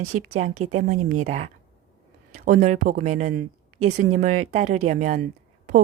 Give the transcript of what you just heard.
쉽지 않기 때문입니다. 오늘 복음에는 예수님을 따르려면